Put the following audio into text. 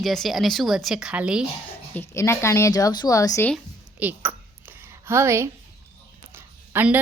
જશે અને શું વધશે? ખાલી એક. એના કારણે જવાબ શું આવશે? એક. હવે અંડર.